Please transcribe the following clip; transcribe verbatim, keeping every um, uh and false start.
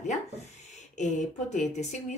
E potete seguirci.